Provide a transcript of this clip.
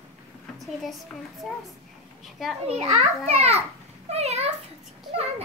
See this princess? She got a little flower.